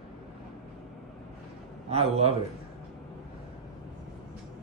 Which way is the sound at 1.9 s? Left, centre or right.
Centre.